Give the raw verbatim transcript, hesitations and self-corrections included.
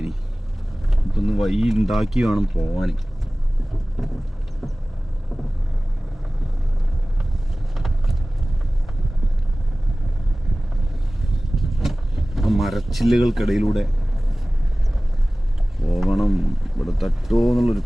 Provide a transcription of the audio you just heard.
ഇപ്പൊന്ന് വഴി ഉണ്ടാക്കി വേണം പോവാൻ. ആ മരച്ചില്ലകൾക്കിടയിലൂടെ പോവണം. ഇവിടെ തട്ടോ എന്നുള്ളൊരു.